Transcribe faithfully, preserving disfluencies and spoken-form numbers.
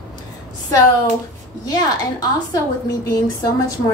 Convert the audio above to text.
So yeah, and also with me being so much more